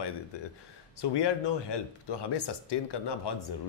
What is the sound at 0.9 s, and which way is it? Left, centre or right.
Speech, left.